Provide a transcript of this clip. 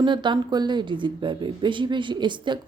দান করলে রিজিক বাড়বে। বেশি বেশি।